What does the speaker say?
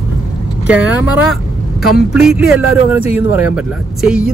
Camera completely എല്ലാവരും അങ്ങനെ ചെയ്യുമെന്ന് പറയാൻ പറ്റില്ല.